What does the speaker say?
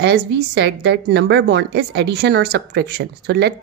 As we said that number bond is addition or subtraction. So let